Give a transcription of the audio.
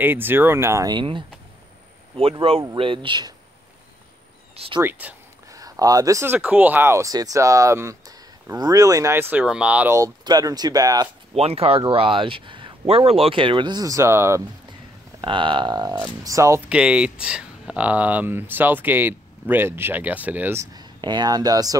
809 Woodroe Ridge Street. This is a cool house. It's really nicely remodeled. Bedroom, two bath, one car garage. Where we're located, this is Southgate Ridge, I guess it is. And so